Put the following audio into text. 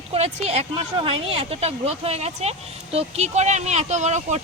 করেছি, এক মাসও হয়নি, এতটা গ্রোথ হয়ে গেছে। তো কি করে আমি এত বড় করছি?